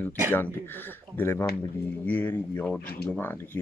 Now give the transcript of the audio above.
Tutti i pianti delle mamme di ieri, di oggi, di domani, che